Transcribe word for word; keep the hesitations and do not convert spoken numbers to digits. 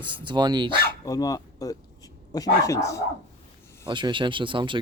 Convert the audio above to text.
Dzwonić. On ma e, osiem miesięcy. Ośmiomiesięczny samczyk.